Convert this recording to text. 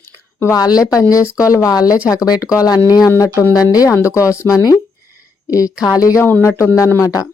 వాళ్ళే పని చేసుకోవాలి, వాళ్ళే చక్కబెట్టుకోవాలి అన్నీ అన్నట్టుందండి. అందుకోసమని ఈ ఖాళీగా ఉన్నట్టుందన్నమాట.